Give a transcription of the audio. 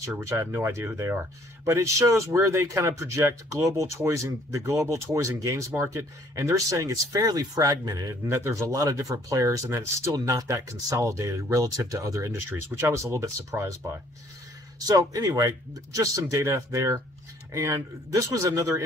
Which I have no idea who they are. But it shows where they kind of project global toys and the global toys and games market, and they're saying it's fairly fragmented and that there's a lot of different players and that it's still not that consolidated relative to other industries, which I was a little bit surprised by. So anyway, just some data there. And this was another